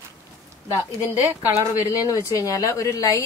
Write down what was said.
ഇതിന്റെ കളർ വരുന്നതെന്ന് വെച്ച് കഴിഞ്ഞാൽ ഒരു ലൈറ്റ്